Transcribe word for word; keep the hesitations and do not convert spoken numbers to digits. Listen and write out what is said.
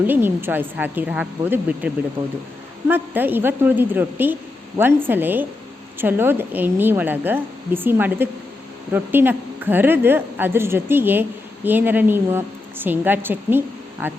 ನಿಮ್ಮ ಚಾಯ್ಸ್, ಹಾಕಿದ್ರೆ ಹಾಕ್ಬೋದು, ಬಿಟ್ಟರೆ ಬಿಡ್ಬೋದು. ಮತ್ತು ಇವತ್ತು ಉಳ್ದಿದ್ದ ರೊಟ್ಟಿ ಒಂದ್ಸಲ ಚಲೋದ ಎಣ್ಣೆ ಒಳಗೆ ಬಿಸಿ ಮಾಡಿದ ರೊಟ್ಟಿನ ಕರಿದು ಅದ್ರ ಜೊತೆಗೆ ಏನಾರ ನೀವು ಶೇಂಗಾ ಚಟ್ನಿ.